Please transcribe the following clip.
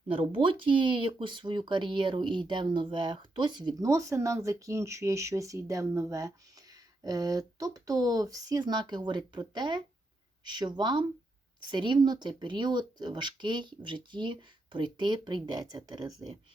На роботі якусь свою кар'єру і йде в нове, хтось в відносинах закінчує щось і йде в нове. Тобто всі знаки говорять про те, що вам все рівно цей період важкий в житті пройти прийдеться, Терези.